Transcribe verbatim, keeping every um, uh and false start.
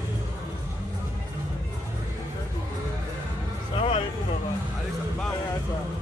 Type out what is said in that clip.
Assalamu alaikum, bàbá. Báwo?